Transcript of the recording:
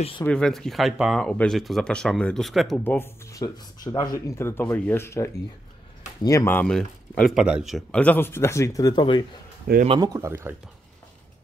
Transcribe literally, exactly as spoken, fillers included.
Chcecie sobie wędki Hype'a obejrzeć, to zapraszamy do sklepu, bo w sprzedaży internetowej jeszcze ich nie mamy, ale wpadajcie. Ale za to w sprzedaży internetowej mamy okulary Hype'a.